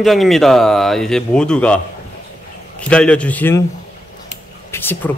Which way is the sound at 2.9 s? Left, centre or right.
Centre.